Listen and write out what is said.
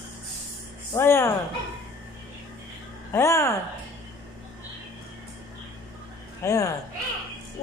ريان، ريان، ريان.